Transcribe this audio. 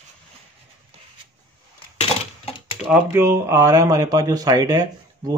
तो अब जो आ रहा है हमारे पास जो साइड है वो।